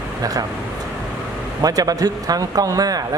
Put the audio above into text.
นะครับ มันจะบันทึกทั้งกล้องหน้าและ